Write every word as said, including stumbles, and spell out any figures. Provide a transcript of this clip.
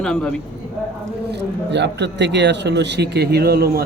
আমি ভাবি। যে আপনার থেকে আসলে শিখে হিরো আলম।